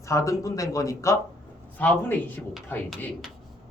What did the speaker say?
4등분 된 거니까 4분의 25파이지.